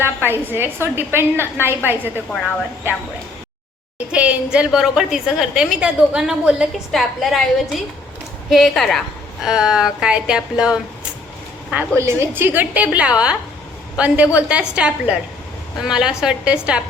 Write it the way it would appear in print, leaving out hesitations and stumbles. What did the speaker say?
पाहिजे. So depend नाही पाहिजे ते कोणावर, त्यामुळे. इथे एंजल बरोबर तिचं करते. मी त्या दोघांना बोललं की स्टॅपलर ऐवजी हे करा, काय ते आपलं, काय बोलले मी, चिकट टेप लावा, पण ते बोलताय स्टॅपलर. पण मला असं वाटतं.